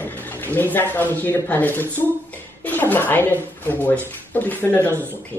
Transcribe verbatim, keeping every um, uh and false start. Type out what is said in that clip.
Mir sagt auch nicht jede Palette zu. Ich habe mal eine geholt und ich finde, das ist okay.